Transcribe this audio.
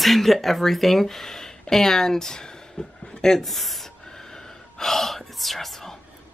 Into everything, and it's stressful.